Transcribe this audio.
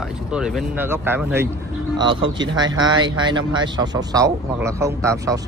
Chúng tôi để bên góc trái màn hình 0922 252 666 hoặc là 0866.